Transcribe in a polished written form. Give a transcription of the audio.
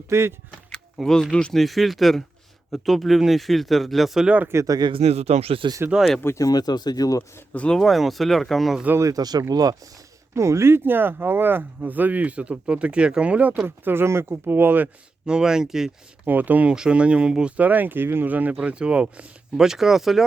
Воздушний фільтр, топливний фільтр для солярки, так як знизу там щось осідає, потім ми це все діло зливаємо. Солярка в нас залита ще була, ну, літня, але завівся. Тобто такий акумулятор, це вже ми купували новенький, о, тому що на ньому був старенький, він вже не працював. Бачка солярки.